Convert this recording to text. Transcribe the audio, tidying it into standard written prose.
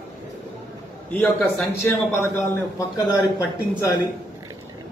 ఈ యొక్క సంక్షేమ పథకాలని పక్కదారి పట్టించాలి.